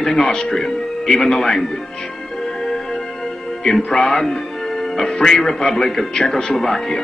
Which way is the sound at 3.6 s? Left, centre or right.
Centre.